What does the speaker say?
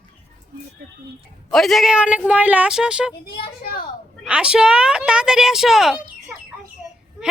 ওই জায়গায় অনেক ময়লা, আসো আসো আসো, তাড়াতাড়ি আসো।